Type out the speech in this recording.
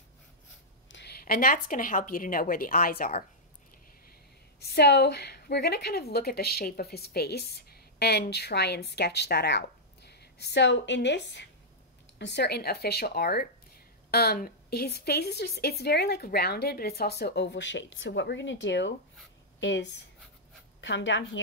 And that's going to help you to know where the eyes are. So we're going to kind of look at the shape of his face and try and sketch that out. So in this certain official art, his face is just, it's very like rounded, but it's also oval shaped. So what we're going to do is come down here.